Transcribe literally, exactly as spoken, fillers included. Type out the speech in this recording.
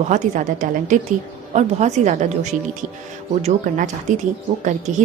बहुत ही ज़्यादा टैलेंटेड थी और बहुत ही ज़्यादा जोशीली थी। वो जो करना चाहती थी वो करके ही।